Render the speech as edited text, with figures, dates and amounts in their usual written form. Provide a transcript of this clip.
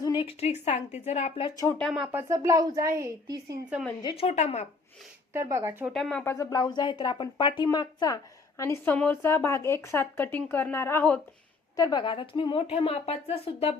अजून एक ट्रिक सांगते. जर आपला छोट्या मापाचा ब्लाऊज आहे, 30 इंच म्हणजे छोटा माप, तर बघा छोट्या मापाचा ब्लाऊज आहे तर आपण पाठीमागचा आणि समोरचा भाग एक साथ कटिंग करणार आहोत. तर बघा आता तुम्ही मोठ्या मापाचा सुद्धा.